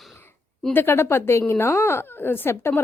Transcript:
இந்த கடை பார்த்தீங்கன்னா செப்டம்பர்.